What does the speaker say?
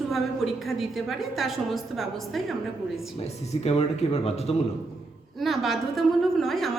ভাবে পরীক্ষা দিতে পারে তার সমস্ত ব্যবস্থাই আমরা করেছি। সিসি ক্যামেরাটা কি এবার বাধ্যতামূলক? না, বাধ্যতামূলক নয়।